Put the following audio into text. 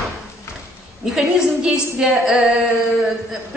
Механизм действия.